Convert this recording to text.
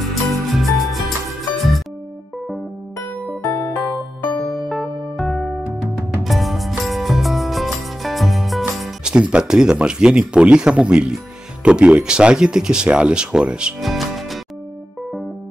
Στην πατρίδα μας βγαίνει πολύ χαμομήλι, το οποίο εξάγεται και σε άλλες χώρες.